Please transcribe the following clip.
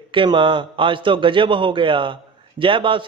कि माँ आज तो गजब हो गया। जय बात।